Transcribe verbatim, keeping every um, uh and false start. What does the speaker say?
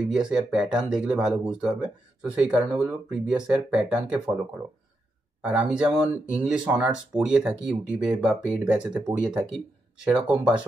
Previous year pattern দেখলে ভালো বুঝতে পারবে। তো সেই কারণে বলবো প্রিভিয়াস ইয়ার প্যাটার্নকে ফলো করো। আর আমি যেমন ইংলিশ অনার্স পড়িয়ে থাকি ইউটিউবে বা পেড ব্যাচেতে পড়িয়ে থাকি, সেরকম পাশে।